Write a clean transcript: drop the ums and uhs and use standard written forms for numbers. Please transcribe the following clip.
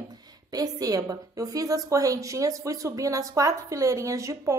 Perceba, eu fiz as correntinhas, fui subindo as 4 fileirinhas de ponto.